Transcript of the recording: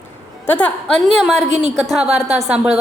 તથા અન્ય માર્ગીની કથા વાર્તા સાંભળવા.